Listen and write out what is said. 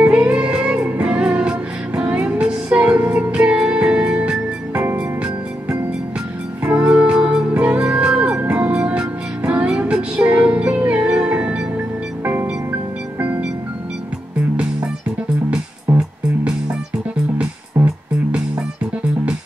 Now I am myself again. From now on, I am a champion.